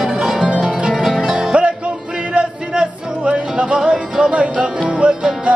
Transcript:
Para cumprir assim na sua, ainda vai para o meio da rua cantar.